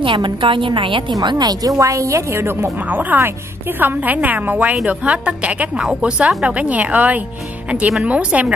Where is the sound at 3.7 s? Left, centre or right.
Right.